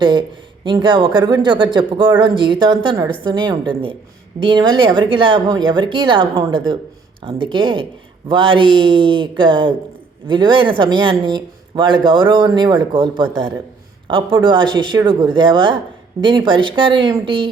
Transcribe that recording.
ఇంకా ఒకరి గురించి ఒకరు చెప్పుకోవడం జీవితాంతం నడుస్తూనే ఉంటుంది. దీనివల్ల ఎవరికి లాభం? ఎవరికీ లాభం ఉండదు. అందుకే వారి విలువైన సమయాన్ని, వాళ్ళ గౌరవాన్ని వాళ్ళు కోల్పోతారు. అప్పుడు ఆ శిష్యుడు, గురుదేవా, దీనికి పరిష్కారం ఏమిటి?